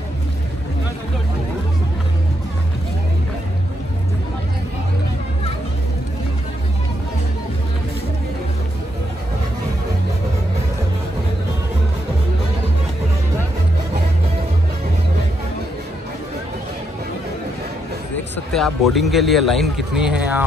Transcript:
देख सकते हैं आप बोर्डिंग के लिए लाइन कितनी है यहाँ।